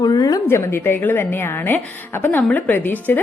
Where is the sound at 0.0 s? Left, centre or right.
Left.